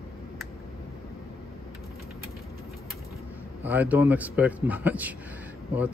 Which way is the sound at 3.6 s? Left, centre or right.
Centre.